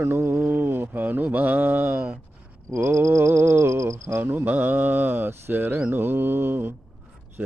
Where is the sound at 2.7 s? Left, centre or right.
Right.